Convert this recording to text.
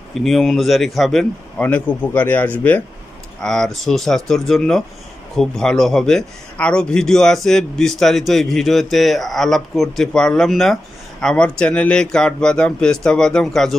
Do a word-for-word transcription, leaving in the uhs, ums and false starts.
নিয়ম অনুযায়ী খাবেন, অনেক উপকারে আসবে আর সুস্বাস্থ্যের জন্য খুব ভালো হবে। আরও ভিডিও আছে, বিস্তারিত এই ভিডিওতে আলাপ করতে পারলাম না। আমার চ্যানেলে কাঠবাদাম, পেস্তা বাদাম, কাজু।